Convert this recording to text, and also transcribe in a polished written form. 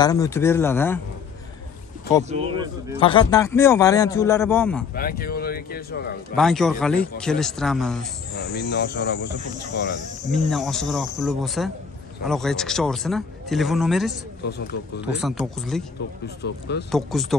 Yarim o'tib beriladi, ha? Xo'p. Faqat naqdmi yo variant yo'llari bormi? Bank yo'liga kelisha olamiz. Bank orqali kelishtiramiz. Ha, 1000dan oshiqroq bo'lsa, pul chiqaradi. 1000dan oshiqroq puli bo'lsa, aloqaga chiqishaversin. Telefon nomeringiz? 99 99lik 909 909.